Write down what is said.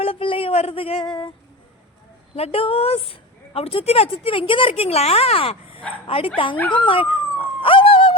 பிள்ளைங்க வருதுங்க. லட்டூஸ் அப்படி சுற்றி வா, சுற்றி வா. இங்கே தான் இருக்கீங்களா? அடி தங்கம்.